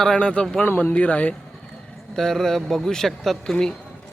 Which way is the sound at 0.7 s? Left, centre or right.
Left.